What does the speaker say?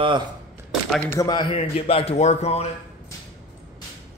I can come out here and get back to work on it.